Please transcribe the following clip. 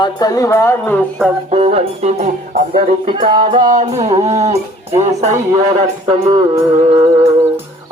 కలివాని సబ్బు వంటిది, అందరికి కావాలి యేసయ్య రక్తము.